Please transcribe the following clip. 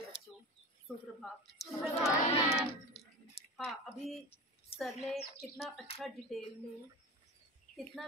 बच्चों, सुप्रभात। हाँ, अभी सर ने कितना अच्छा डिटेल में कितना।